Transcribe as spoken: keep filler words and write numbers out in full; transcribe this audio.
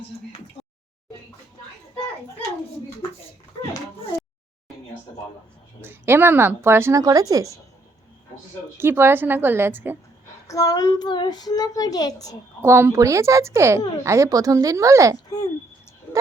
এ মামা, পড়াশোনা করেছিস? কি পড়াশোনা করলে আজকে? কম পড়াশোনা করেছে। কম পড়িয়েছে আজকে? আজকে প্রথম দিন বলে?